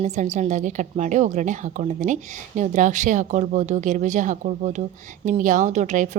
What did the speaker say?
ಸಣ್ಣ ಸಣ್ಣದಾಗಿ ಕಟ್ ಮಾಡಿ ಒಗ್ಗರಣೆ ಹಾಕ್ಕೊಂಡಿದ್ದೀನಿ. ನೀವು ದ್ರಾಕ್ಷಿ ಹಾಕ್ಕೊಳ್ಬೋದು, ಗೇರುಬೀಜ ಹಾಕ್ಕೊಳ್ಬೋದು, ನಿಮ್ಗೆ ಯಾವುದು ಡ್ರೈ ಫ್ರೂಟ್.